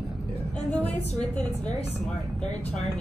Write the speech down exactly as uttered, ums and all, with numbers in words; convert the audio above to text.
Yeah. And the way it's written, it's very smart, very charming.